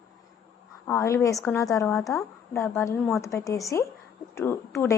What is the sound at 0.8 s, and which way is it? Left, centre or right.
A woman's voice, centre.